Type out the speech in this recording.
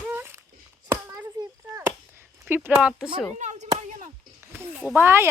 পিঁপড়া মারতেছো। ও ভাই।